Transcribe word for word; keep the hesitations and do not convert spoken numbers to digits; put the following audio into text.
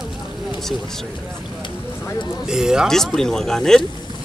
Ku Silver Strikers. Eya. Discipline wakaneri.